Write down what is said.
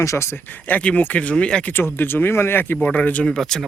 আছে। একই মুখের জমি, একই চৌহদ্দির জমি, মানে একই বর্ডারের জমি পাচ্ছেন।